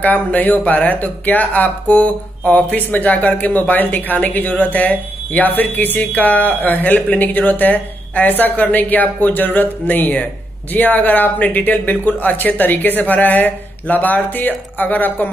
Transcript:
काम नहीं हो पा रहा है तो क्या आपको ऑफिस में जाकर के मोबाइल दिखाने की जरूरत है या फिर किसी का हेल्प लेने की जरूरत है? ऐसा करने की आपको जरूरत नहीं है। जी हाँ, अगर आपने डिटेल बिल्कुल अच्छे तरीके से भरा है, लाभार्थी अगर आपका।